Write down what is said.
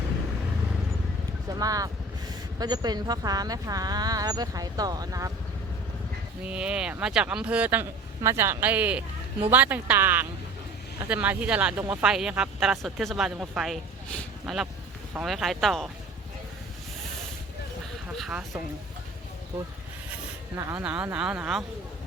ส่วนมาก ก็จะเป็นพ่อค้าแม่ค้าแล้วไปขายต่อนะครับ นี่มาจากอำเภอต่างมาจากไอหมู่บ้านต่างๆ ก็จะมาที่ตลาดดงมะไฟนะครับ ตลาดสดเทศบาลดงมะไฟ มารับของไปขายต่อ ราคาส่ง โอ้ย หนาวหนาวหนาวหนาว